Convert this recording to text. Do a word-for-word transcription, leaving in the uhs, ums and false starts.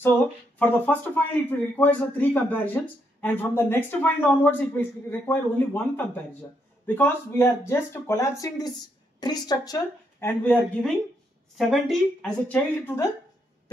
So for the first find, it will require the three comparisons, and from the next find onwards, it will require only one comparison, because we are just collapsing this tree structure and we are giving seventy as a child to the